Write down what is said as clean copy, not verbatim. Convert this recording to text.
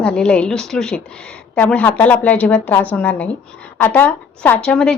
झालेलं आहे लुसलुशीत, त्यामुळे हाताला आपल्या अजिबात त्रास होणार नाही. आता साच्यामध्ये.